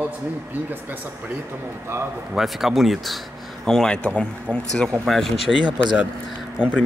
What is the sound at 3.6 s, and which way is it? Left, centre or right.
Speech, centre.